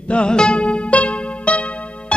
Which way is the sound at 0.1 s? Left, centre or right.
Left.